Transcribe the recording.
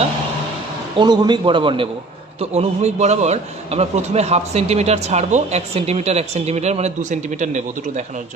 অনুভূমিক বরাবর নেব। তো অনুভূমিক বরাবর আমরা প্রথমে হাফ সেন্টিমিটার ছাড়বো, 1 সেন্টিমিটার 1 সেন্টিমিটার মানে 2 সেন্টিমিটার নেব দুটো দেখানোর জন্য।